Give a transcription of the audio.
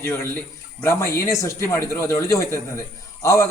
ಜೀವಿಗಳಲ್ಲಿ ಬ್ರಹ್ಮ ಏನೇ ಸೃಷ್ಟಿ ಮಾಡಿದ್ರು ಅದು ಅಳಿದು ಹೋಯ್ತದೆ. ಆವಾಗ.